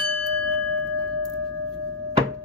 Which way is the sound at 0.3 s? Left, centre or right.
Right.